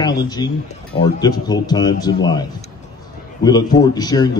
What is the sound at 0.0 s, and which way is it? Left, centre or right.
A man's voice, centre.